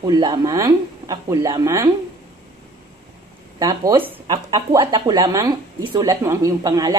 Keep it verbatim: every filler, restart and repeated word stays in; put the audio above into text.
Lamang, ako lamang. Tapos, ako at ako lamang, isulat mo ang iyong pangalan.